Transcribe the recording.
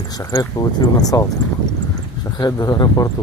Шахед полетів на Салтівку. Шахед до аеропорту.